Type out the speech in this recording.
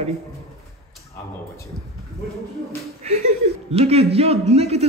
I'll go with you. Look at yo, look at this.